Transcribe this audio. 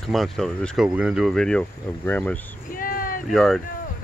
Come on, Stella, let's go. We're going to do a video of Grandma's yard.